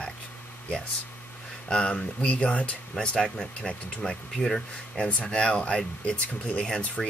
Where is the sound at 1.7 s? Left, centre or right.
Left.